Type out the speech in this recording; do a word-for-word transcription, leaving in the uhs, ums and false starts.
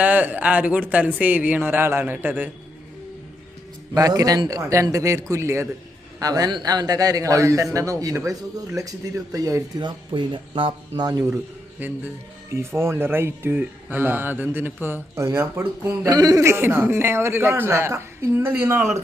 ആര് കൊടുത്താലും സേവ് ചെയ്യണ ഒരാളാണ് കേട്ടത്. ബാക്കി രണ്ട് രണ്ട് പേർക്കില്ലേ അത്. അവൻ അവന്റെ കാര്യങ്ങൾ അവൻ തന്നെ നോക്കും. ഇതിന്റെ പൈസ ഒക്കെ ഒരു ലക്ഷത്തി ഇരുപത്തി അയ്യായിരത്തി നാപ്പതിന നാ- നാനൂറ്. എന്ത്? ഈ ഫോണിലെ റേറ്റ്. ആ, അതെന്തിനിപ്പോ? അത് ഞാൻ ഇപ്പൊ എടുക്കും. പിന്നെ ഒരു ലക്ഷം. ഇന്നലെ ഈ നാളെ.